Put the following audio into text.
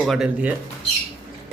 Cockatiel দিয়ে।